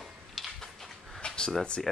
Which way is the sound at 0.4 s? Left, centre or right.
Centre.